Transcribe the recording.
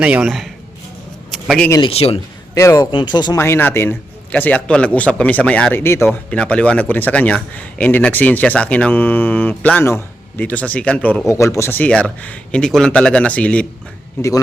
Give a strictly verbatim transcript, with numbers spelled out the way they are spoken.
Na yon, magiging leksyon. Pero kung susumahin natin, kasi actual nag-usap kami sa may-ari dito, pinapaliwanag ko rin sa kanya, and then nag-send siya sa akin ng plano dito sa second floor, ukol po sa C R, hindi ko lang talaga nasilip. Hindi ko.